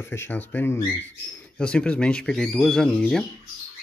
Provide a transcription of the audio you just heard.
Fechar as perninhas. Eu simplesmente peguei duas anilhas.